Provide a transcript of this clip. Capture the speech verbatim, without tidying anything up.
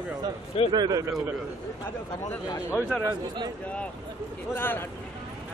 इधर इधर इधर इधर।